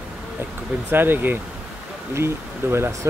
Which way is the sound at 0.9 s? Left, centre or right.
Right.